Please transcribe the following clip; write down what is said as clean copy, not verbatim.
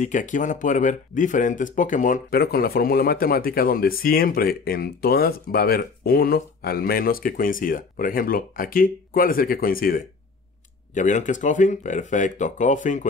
Que aquí van a poder ver diferentes Pokémon, pero con la fórmula matemática donde siempre en todas va a haber uno al menos que coincida. Por ejemplo, aquí, ¿cuál es el que coincide? ¿Ya vieron que es Koffing? Perfecto, Koffing.